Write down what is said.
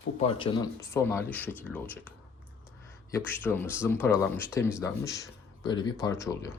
Bu parçanın son hali şu şekilde olacak. Yapıştırılmış, zımparalanmış, temizlenmiş böyle bir parça oluyor.